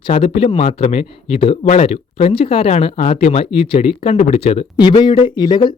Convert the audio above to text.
ചതുപ്പിലും മാത്രമേ ഇത് വളരൂ. ഫ്രഞ്ചുകാരാണ് ആദ്യമായി ഈ ചെടി കണ്ടുപിടിച്ചത്. ഇവയുടെ ഇലകൾ